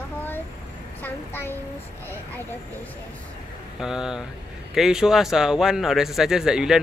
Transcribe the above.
Hall, sometimes at other places. Can you show us one of the exercises that you learned?